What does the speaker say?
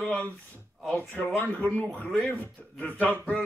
Nederlands, als je lang genoeg leeft, de.